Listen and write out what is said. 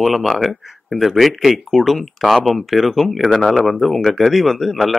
மூலமாக இந்த வேட்கை கூடும், தாபம் பெருகும். இதனால வந்து உங்க கதி வந்து நல்லா.